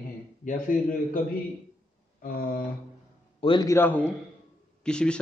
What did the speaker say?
हैं या फिर कभी ऑयल गिरा हो किसी भी।